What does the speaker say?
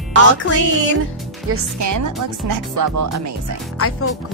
All clean. Your skin looks next level amazing. I feel